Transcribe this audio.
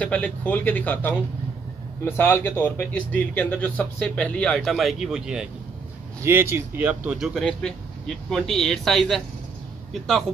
पहले खोल के दिखाता हूँ। मिसाल के तौर पे इस डील के अंदर जो सबसे पहली आइटम आएगी वो ये आएगी, ये चीज़, ये आप तवज्जो करें इस पर, ये 28 साइज़ है, कितना।